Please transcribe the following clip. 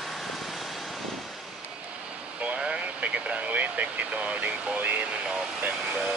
1, vacate runway, taxi to holding point November.